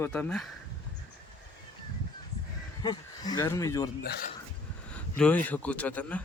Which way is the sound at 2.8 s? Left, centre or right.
Centre.